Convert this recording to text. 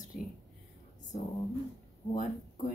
So who are going